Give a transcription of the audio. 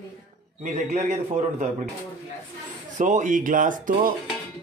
మీరు రెగ్యులర్గా అయితే 4 వండుతావు ఇప్పుడు. సో ఈ గ్లాస్తో.